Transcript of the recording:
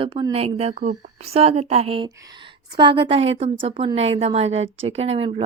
पुन्हा एकदा खूप खूप स्वागत आहे. स्वागत आहे तुमचं पुन्हा एकदा माझ्या आजच्या एका नवीन.